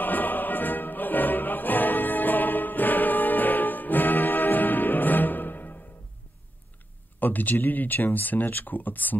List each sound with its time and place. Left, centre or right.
0.0 s music: left
7.2 s speech: left